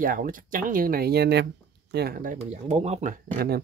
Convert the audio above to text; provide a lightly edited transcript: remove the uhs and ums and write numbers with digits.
Vào nó chắc chắn như thế này nha anh em nha. Ở đây mình dặn 4 ốc nè anh em.